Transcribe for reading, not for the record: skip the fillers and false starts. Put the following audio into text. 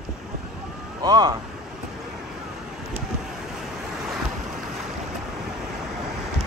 Ó.